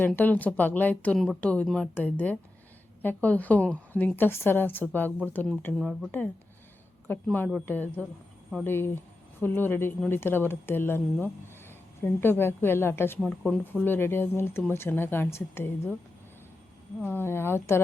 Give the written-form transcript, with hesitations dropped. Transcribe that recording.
ಸೆಂಟ್ರಲ್ಲಿ ಒಂದು ಸ್ವಲ್ಪ ಅಗಲ ಇತ್ತು ಅಂದ್ಬಿಟ್ಟು ಇದು ಮಾಡ್ತಾಯಿದ್ದೆ. ಯಾಕೋ ಅದು ರಿಂಕಲ್ಸ್ ಥರ ಸ್ವಲ್ಪ ಆಗ್ಬಿಡ್ತು ಅಂದ್ಬಿಟ್ಟು ಏನು ಮಾಡಿಬಿಟ್ಟೆ, ಕಟ್ ಮಾಡಿಬಿಟ್ಟೆ ಅದು. ನೋಡಿ, ಫುಲ್ಲು ರೆಡಿ. ನೋಡಿ, ಈ ಥರ ಬರುತ್ತೆ ಎಲ್ಲನೂ. ಫ್ರಂಟು ಬ್ಯಾಕು ಎಲ್ಲ ಅಟ್ಯಾಚ್ ಮಾಡಿಕೊಂಡು ಫುಲ್ಲು ರೆಡಿ ಆದಮೇಲೆ ತುಂಬ ಚೆನ್ನಾಗಿ ಕಾಣಿಸುತ್ತೆ ಇದು. ಯಾವ ಥರ.